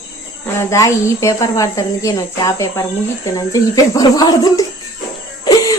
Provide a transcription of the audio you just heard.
ದಾಯಿ ಈ ಪೇಪರ್ ಪಾಡ್ತಾರೆ ಏನೋ ಆ ಪೇಪರ್ ಮುಗೀತು ನಂಚ ಈ ಪೇಪರ್ ಪಾಡ್ದುಂಟು.